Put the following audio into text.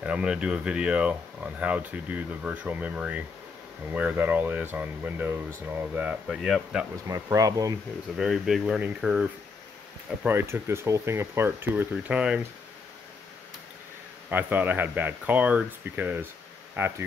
And I'm going to do a video on how to do the virtual memory and where that all is on Windows and all of that. But yep, that was my problem. It was a very big learning curve. I probably took this whole thing apart 2 or 3 times. I thought I had bad cards because I have to